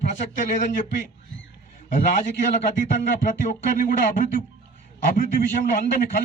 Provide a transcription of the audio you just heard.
ప్రసక్తే లేదని చెప్పి రాజకీయాలకు అతీతంగా ప్రతి ఒక్కరిని కూడా అభివృద్ధి విషయంలో అందరినీ.